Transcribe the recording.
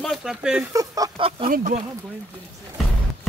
M'a frappé. On boit un bien.